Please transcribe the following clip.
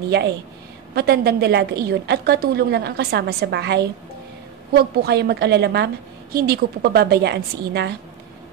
Niya eh. Matandang dalaga iyon at katulong lang ang kasama sa bahay. Huwag po kayo mag-alala, ma'am. Hindi ko po pababayaan si Ina.